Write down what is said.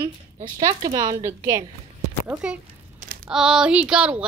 Let's check him out again. Okay. Oh, he got away.